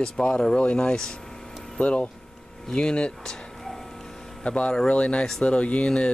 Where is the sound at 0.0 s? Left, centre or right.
Left.